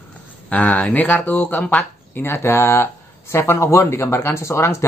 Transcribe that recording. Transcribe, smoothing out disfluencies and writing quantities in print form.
Nah, ini kartu keempat. Ini ada Seven of Wands, digambarkan seseorang sedang